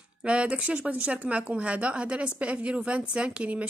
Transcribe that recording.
داكشي علاش بغيت نشارك معكم هذا. هذا ال SPF ديالو 25، يعني.